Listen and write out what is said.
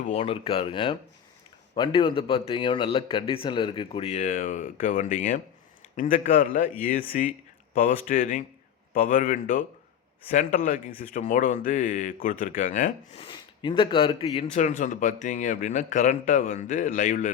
Owner காருங்க. வண்டி வந்து பார்த்தீங்க நல்ல கண்டிஷனில் இருக்கக்கூடிய வண்டிங்க. இந்த காரில் AC, power steering, power window, central locking சிஸ்டமோடு வந்து கொடுத்துருக்காங்க. இந்த காருக்கு இன்சூரன்ஸ் வந்து பார்த்தீங்க அப்படின்னா கரண்ட்டாக வந்து லைவில்.